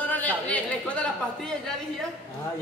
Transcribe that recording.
Le esconde las pastillas, ya dije ya.